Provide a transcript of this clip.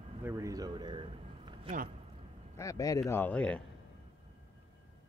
Liberty's over there. Oh, not bad at all. Look at it.